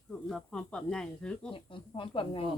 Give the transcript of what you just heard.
แบบหอมป้อมใหญ่คือ หอมป้อมใหญ่